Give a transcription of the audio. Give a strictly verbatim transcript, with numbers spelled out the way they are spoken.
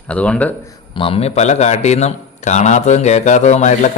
അതുകൊണ്ട് മമ്മി പല കാട്ടിൽ നിന്നും കാണാത്തതും കേൾക്കാത്തതുമായിട്ടുള്ള.